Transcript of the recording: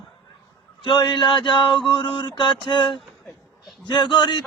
চইলা যাও গুরুর কাছে, যে গরি।